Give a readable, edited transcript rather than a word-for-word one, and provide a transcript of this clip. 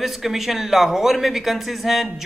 Commission Lahore में vacancies हैं।